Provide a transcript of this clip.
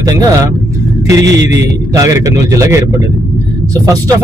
విధంగా తిరిగి ఇది నాగర్ కర్నూలు జిల్లాగా ఏర్పడ్డది. So first of